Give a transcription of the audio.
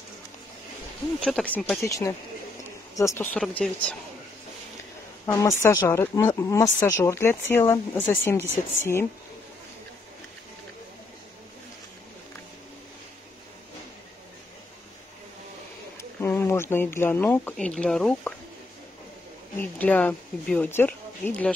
Ну, что так симпатично. За 149. Массажер для тела за 77. Можно и для ног, и для рук, и для бедер, и для